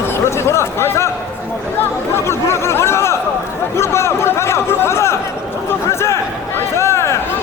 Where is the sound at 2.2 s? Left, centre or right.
Left.